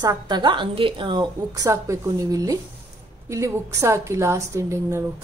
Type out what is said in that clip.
ಹಾಕ್ದಾಗ ಹಂಗೆ ಉಕ್ಸ್ ಹಾಕ್ಬೇಕು ನೀವು. ಇಲ್ಲಿ ಉಕ್ಸ್ ಹಾಕಿ, ಲಾಸ್ಟ್ ಎಂಡಿಂಗ್ನಲ್ಲಿ.